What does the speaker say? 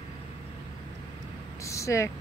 Sick.